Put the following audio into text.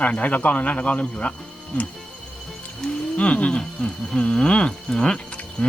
เดี๋ยวให้ตากล้องเลยนะตากล้องเริ่มหิวแล้ว